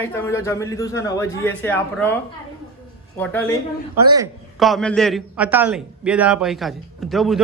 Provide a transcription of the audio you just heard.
તમે જો જમી લીધું છે ને, હવે જઈએ છે આપણો હોટલે. અરે કહો મેં દે રહ્યું, અત્યારે નહીં, 2 દાડા પછી ખાજે. જો.